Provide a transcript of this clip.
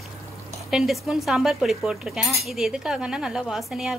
2 spoon sambar பொடி போட்டிருக்கேன். இது எதுக்காகனா நல்லா வாசனையாக.